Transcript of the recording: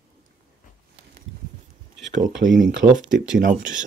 Just got a cleaning cloth dipped in ultra.